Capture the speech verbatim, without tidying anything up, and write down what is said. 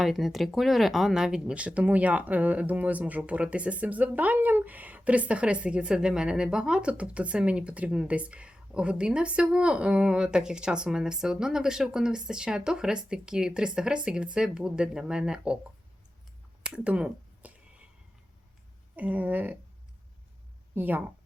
Навіть не три кольори, а навіть більше. Тому я, е, думаю, зможу впоратися з цим завданням. триста хрестиків — це для мене небагато, тобто це мені потрібно десь година всього, так як часу у мене все одно на вишивку не вистачає, то хрестики, триста хрестиків — це буде для мене ок. Тому е, я